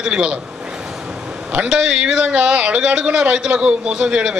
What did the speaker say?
ఇవాళ. అంటే ఈ విధంగా అడుగడుగున రైతులకు మోసం చేయడమే.